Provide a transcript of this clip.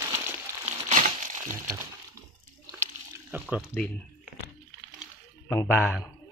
นะครับ ก็กลบดิน บางๆ